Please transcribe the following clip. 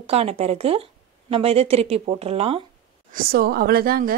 குக்கான பிறகு நம்ம இதை திருப்பி போட்டுடலாம். ஸோ அவ்வளோதாங்க.